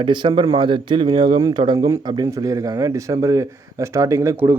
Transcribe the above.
December மாதத்தில் விநியோகம் தொடங்கும் அப்படின்னு சொல்லியிருக்காங்க. டிசம்பர் ஸ்டார்டிங்கில்.